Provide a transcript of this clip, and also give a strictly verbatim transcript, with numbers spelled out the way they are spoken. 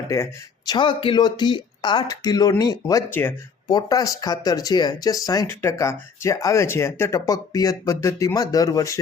માટે છ કિલોથી આઠ કિલોની વચ્ચે પોટાશ ખાતર છે, જે સાઠ ટકા જે આવે છે, તે ટપક પિયત પદ્ધતિમાં દર વર્ષે.